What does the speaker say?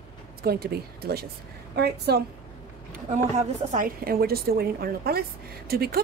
It's going to be delicious. All right, so I'm gonna have this aside, and we're just still waiting on nopales to be cooked.